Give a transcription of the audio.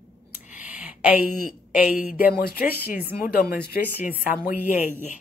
Ɛyi demonstrations mu demonstrations a moyɛɛyɛ.